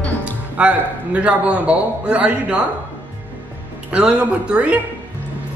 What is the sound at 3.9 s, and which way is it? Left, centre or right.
Speech, centre.